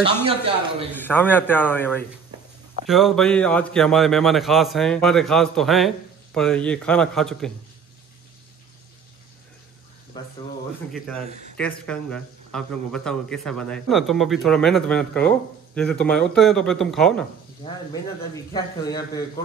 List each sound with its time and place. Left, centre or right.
0.3 s speech: centre
0.9 s speech: centre
11.5 s speech: centre
18.3 s speech: centre